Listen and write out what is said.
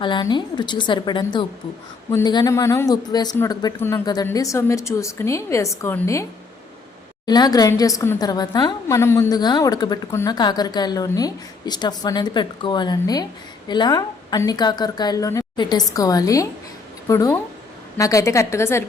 అలానే రుచికి సరిపడంత ఉప్పు. ముందుగానే మనం ఉప్పు వేసుకుని ఉడకబెట్టుకున్నాం కదండి, సో మీరు చూసుకుని వేసుకోండి. ఇలా గ్రైండ్ చేసుకున్న తర్వాత మనం ముందుగా ఉడకబెట్టుకున్న కాకరకాయల్లోని ఈ స్టఫ్ అనేది పెట్టుకోవాలండి. ఇలా అన్ని కాకరకాయల్లోనే పెట్టేసుకోవాలి. ఇప్పుడు నాకైతే కరెక్ట్గా.